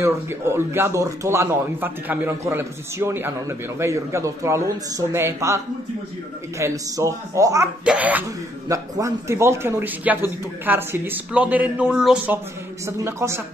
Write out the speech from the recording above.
Holgado, Ortolà, no, infatti cambiano ancora le posizioni. Ah no, non è vero, Veijo, Holgado, Ortolà, Alonso, Nepa, Kelso. Oh, ma quante volte hanno rischiato di toccarsi e di esplodere, non lo so. È stata una cosa